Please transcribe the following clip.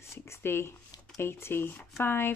60, 85.